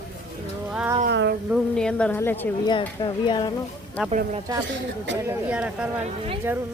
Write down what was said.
તો આ રૂમની અંદર હાલે છે વિયારાનો. આપણે હમણાં ચા પી લીધું છે એટલે વિયારા કરવાની જરૂર.